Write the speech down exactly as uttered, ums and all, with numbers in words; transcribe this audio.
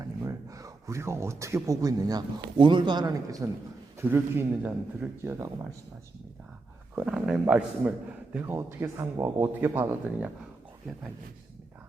하나님을 우리가 어떻게 보고 있느냐. 오늘도 하나님께서는 들을 귀 있는 자는 들을지어다고 말씀하십니다. 그건 하나님의 말씀을 내가 어떻게 상고하고 어떻게 받아들이냐, 거기에 달려 있습니다.